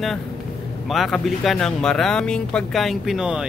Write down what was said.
Makakabili ka ng maraming pagkaing Pinoy.